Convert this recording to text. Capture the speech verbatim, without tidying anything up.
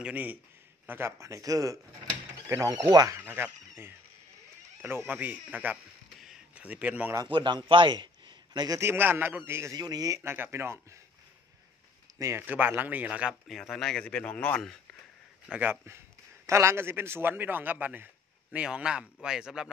อยู่นี่นะครับอันนี้คือ เป็นห้องครัวนะครับนี่ ทะลุมาพี่นะครับ ก็สิเป็นหมองหลังฟืนดังไฟ อันนี้คือทีมงานนักดนตรีก็สิอยู่นี้นะครับพี่น้อง นี่คือบ้านหลังนี้แหละครับนี่ทางในก็สิเป็นห้องนอน นะครับ ทางหลังก็สิเป็นสวนพี่น้องครับบัดนี้ นี่ห้องน้ำไว้สำหรับ